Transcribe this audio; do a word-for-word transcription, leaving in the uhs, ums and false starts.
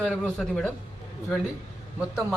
Available వస్తుంది madam. చూడండి, మొత్తం.